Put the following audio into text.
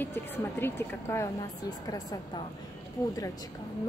Смотрите, какая у нас есть красота. Пудрочка.